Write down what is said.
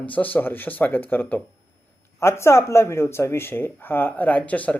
सहर्ष स्वागत करतो. आजचा आपला व्हिडिओचा विषय हा राज्य सरकार.